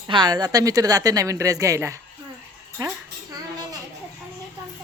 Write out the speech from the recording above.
हा, आता मी तुला जाते नवीन ड्रेस घ्यायला. हा.